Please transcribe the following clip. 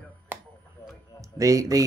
The